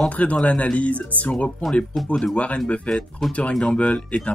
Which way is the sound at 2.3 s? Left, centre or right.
Left.